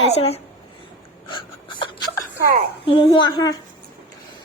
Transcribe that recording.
ใช่ไหม ใช่ หมูหัวฮะ